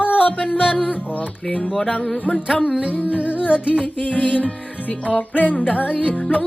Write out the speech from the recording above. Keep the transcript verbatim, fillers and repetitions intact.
เป็นมันออกเพลงบ่ดังมันช้ำเหลือทีมสิออกเพลงใดลง